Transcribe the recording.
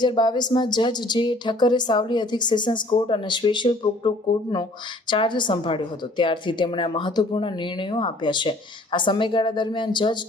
2022માં જજ જે ઠક્કરે સાવલી અધિક સેશન્સ કોર્ટ અને સ્પેશિયલ પોક્સો કોર્ટનો ચાર્જ સંભાળ્યો હતો. ત્યારથી તેમણે આ મહત્વપૂર્ણ નિર્ણયો આપ્યા છે. આ સમયગાળા દરમિયાન જજ